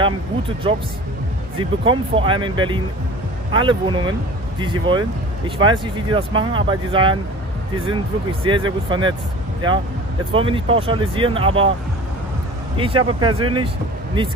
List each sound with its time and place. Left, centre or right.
0.7 s speech: centre
12.7 s speech: centre